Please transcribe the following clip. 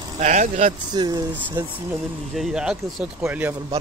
عاك هاد السيمانة اللي جاية عاك نصدقوا عليها في البر.